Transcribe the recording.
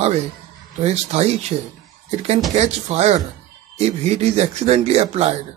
આવે તો એ સ્થાયી છે. It can catch fire if heat is accidentally applied.